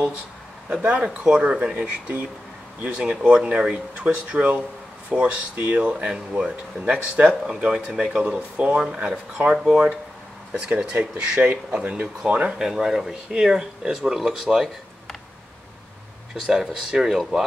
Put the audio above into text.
About a quarter of an inch deep using an ordinary twist drill for steel and wood. The next step, I'm going to make a little form out of cardboard that's going to take the shape of a new corner. And right over here is what it looks like, just out of a cereal box.